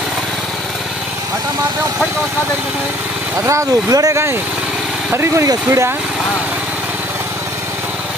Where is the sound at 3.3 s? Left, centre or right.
Right.